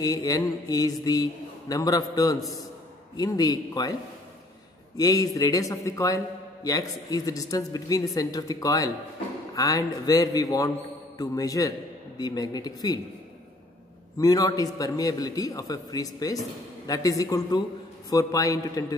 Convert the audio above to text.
N is the number of turns in the coil. A is the radius of the coil. X is the distance between the center of the coil and where we want to measure the magnetic field. Mu naught is permeability of a free space, that is equal to 4 pi into 10 to